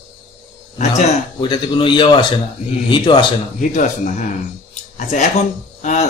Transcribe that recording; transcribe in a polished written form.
আচ্ছা, ওইটাতে কোনো ইয়েও আসে না, হিটও আসে না। হিটও আসে না, হ্যাঁ। আচ্ছা, এখন।